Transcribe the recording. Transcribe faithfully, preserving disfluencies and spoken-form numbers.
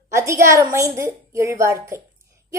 அதிகாரம் ஐந்து, இல்வாழ்க்கை.